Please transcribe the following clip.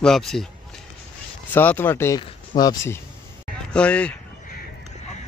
वापसी, सातवां टेक वापसी। ओए।